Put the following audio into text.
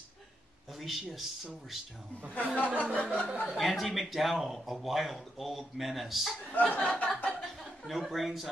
Alicia Silverstone. Andie MacDowell, a wild old menace. No brains.